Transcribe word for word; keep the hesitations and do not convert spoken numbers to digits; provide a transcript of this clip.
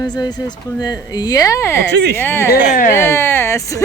Yes, Oczywiście. yes, yes.